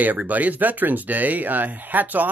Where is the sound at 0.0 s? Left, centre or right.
Right.